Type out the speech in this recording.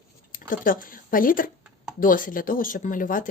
Тобто палітр досить для того, щоб малювати.